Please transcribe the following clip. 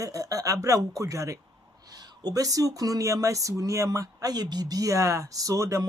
Abere a wokɔdware. Obɛsi wo kunu nneɛma, asi wo nneɛma, ayɛ biribiara. So the.